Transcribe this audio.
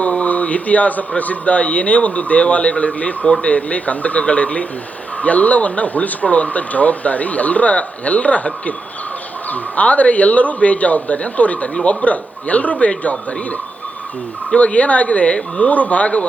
ಇತಿಹಾಸ ಪ್ರಸಿದ್ಧ ಏನೇ ಒಂದು ದೇವಾಲಯಗಳಿರಲಿ, ಕೋಟೆ ಇರಲಿ, ಕಂದಕಗಳಿರಲಿ, ಎಲ್ಲವನ್ನ ಉಳಿಸ್ಕೊಳ್ಳುವಂಥ ಜವಾಬ್ದಾರಿ ಎಲ್ಲರ ಹಕ್ಕಿದೆ. ಆದರೆ ಎಲ್ಲರೂ ಬೇಜವಾಬ್ದಾರಿಯನ್ನು ತೋರಿತಾರೆ. ಇಲ್ಲಿ ಒಬ್ಬರಲ್ಲ, ಎಲ್ಲರೂ ಬೇಜವಾಬ್ದಾರಿ ಇದೆ. ಇವಾಗ ಏನಾಗಿದೆ, ಮೂರು ಭಾಗ.